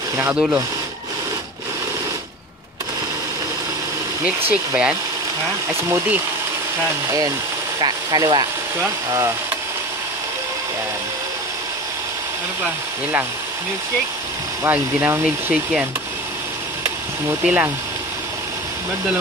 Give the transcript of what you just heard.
Pinakadulo. Milkshake ba yan? Ha? Ay, smoothie. Saan? Ayan, kaliwa. Ito? Oo. Yan. Ano pa? Yun lang. Milkshake? Wag, hindi naman milkshake yan. Smoothie lang. Ba't dalawa?